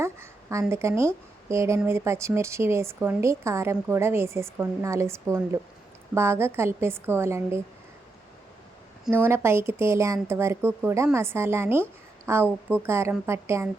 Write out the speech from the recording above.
అందుకని 7-8 పచ్చిమిర్చి వేసుకోండి. కారం కూడా వేసేసుకోండి 4 స్పూన్లు. బాగా కలిపేసుకోవాలండి. నూనె పైకి తేలేంత వరకు కూడా మసాలాని ఆ ఉప్పు కారం పట్టేంత.